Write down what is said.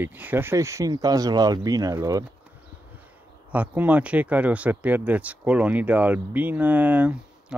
Și așa e și în cazul albinelor. Acum, cei care o să pierdeți colonii de albine,